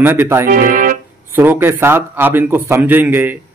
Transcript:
समय बिताएंगे, सुरों के साथ आप इनको समझेंगे।